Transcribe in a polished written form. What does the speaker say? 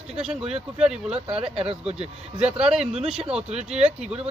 Investigation gorí kúfiya report loi tarare arrest goijjé. Ze tarare Indonesian authority ye ki goríbo?